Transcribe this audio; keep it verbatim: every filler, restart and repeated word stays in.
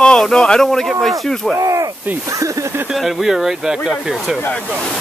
Oh no, I don't want to get my shoes wet. Feet. And we are right back up here too.